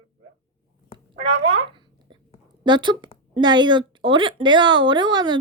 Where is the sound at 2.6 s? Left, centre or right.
Centre.